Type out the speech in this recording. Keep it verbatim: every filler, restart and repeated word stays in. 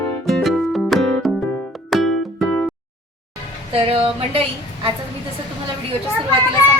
तर अ, मंडळी, आता मी जसं तुम्हाला व्हिडिओच्या सुरुवातीला सांगितलं.